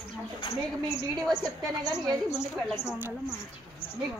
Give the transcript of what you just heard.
మీకు మీ డీడీఓ చెప్తేనే కానీ ఏది ముందుకు వెళ్ళదు. మీకు.